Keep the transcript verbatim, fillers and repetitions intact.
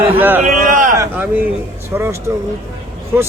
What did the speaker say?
আমি স্বরাষ্ট্র।